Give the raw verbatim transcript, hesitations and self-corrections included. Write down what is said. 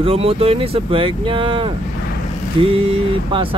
Duromoto ini sebaiknya dipasang.